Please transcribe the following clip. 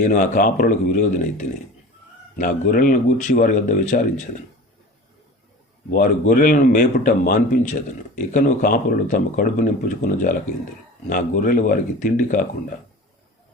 నేను ఆ కాపరులకు విరోధినైతిని. నా గొర్రెలను గూర్చి వారి యొద్ద విచారించెదను, వారు గొర్రెలను మేపుట మాన్పించెదను. ఇకను కాపరులు తమ కడుపు నింపుకున్న జాలక ఇందురు. నా గొర్రెలు వారికి తిండి కాకుండా.